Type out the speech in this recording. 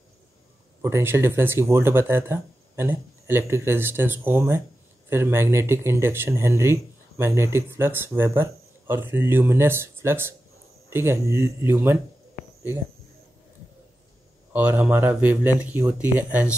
Potential difference की volt बताया था मैंने, इलेक्ट्रिक रेजिस्टेंस ओम है, फिर magnetic induction henry, magnetic flux weber और ल्यूमिनस फ्लक्स, ठीक है, ल्यूमन, ठीक है। और हमारा वेवलेंथ की होती है।